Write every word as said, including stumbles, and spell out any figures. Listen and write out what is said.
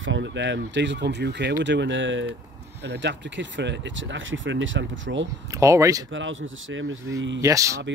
Found that um, Diesel Pumps U K were doing a an adapter kit for it's actually for a Nissan Patrol. All right. But the bell housing's the same as the yes. R B.